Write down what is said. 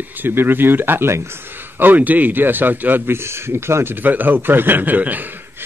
To be reviewed at length. Oh, indeed, yes. I'd be inclined to devote the whole programme to it.